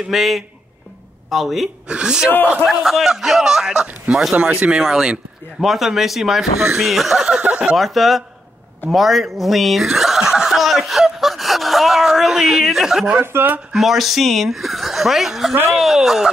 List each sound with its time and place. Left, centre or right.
0.1 s a woman's voice: centre
1.9 s speech: centre
2.6 s a woman's voice: centre
4.4 s speech: right
4.7 s a woman's voice: centre
7.2 s speech: centre
7.7 s a woman's voice: centre
8.9 s chuckle: centre
13.1 s speech: right
13.7 s a woman's voice: centre